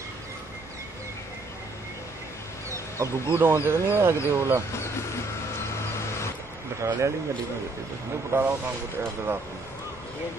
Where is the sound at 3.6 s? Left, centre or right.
Right.